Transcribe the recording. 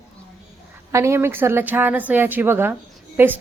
आणि हे मिक्सरला छान असं याची बघा पेस्ट.